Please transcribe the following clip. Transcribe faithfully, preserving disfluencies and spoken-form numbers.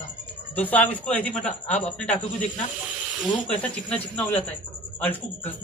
दोस्तों आप इसको ऐसी मतलब आप अपने टाके को देखना वो कैसा चिकना चिकना हो जाता है और इसको घसना।